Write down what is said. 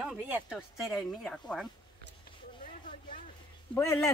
No vi tostera y mira, Juan. Vuela.